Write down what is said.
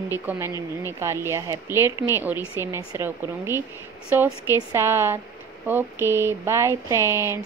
भिंडी को मैंने निकाल लिया है प्लेट में और इसे मैं सर्व करूँगी सॉस के साथ। Okay, bye friends.